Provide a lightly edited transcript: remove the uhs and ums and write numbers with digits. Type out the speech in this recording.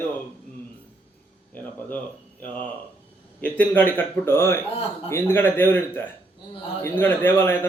ಏನಪ್ಪ ಅದು, ಎತ್ತಿನ ಗಾಡಿ ಕಟ್ಬಿಟ್ಟು ಹಿಂದ್ಗಡೆ ದೇವ್ರು ಇರುತ್ತೆ, ಹಿಂದ್ಗಡೆ ದೇವಾಲಯ.